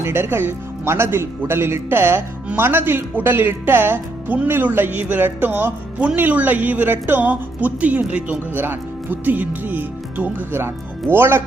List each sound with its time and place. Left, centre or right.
0.0 s a woman's voice: right